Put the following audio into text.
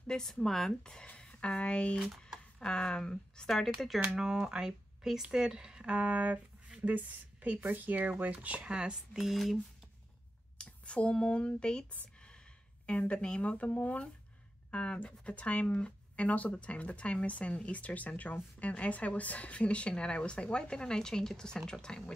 This month, I started the journal. I pasted this paper here, which has the full moon dates and the name of the moon, the time, and also the time. The time is in Eastern Central. And as I was finishing it, I was like, why didn't I change it to Central Time?